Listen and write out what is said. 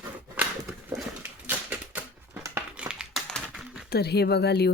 तर हे बघा लिओ.